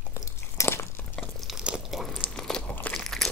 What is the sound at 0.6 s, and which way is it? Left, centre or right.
Crumpling, left.